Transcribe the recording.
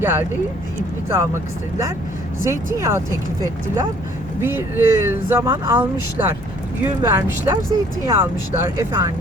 Geldi, iplik almak istediler. Zeytinyağı teklif ettiler. Bir zaman almışlar. Yün vermişler, zeytinyağı almışlar. Efendim.